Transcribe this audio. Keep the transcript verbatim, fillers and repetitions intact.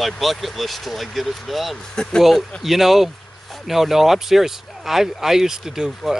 My bucket list till I get it done. Well, you know, no, no, I'm serious. I, I used to do,